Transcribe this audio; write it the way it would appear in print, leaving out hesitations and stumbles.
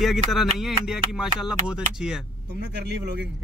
India की तरह नहीं है, इंडिया की माशाल्लाह बहुत अच्छी है। तुमने कर ली व्लॉगिंग।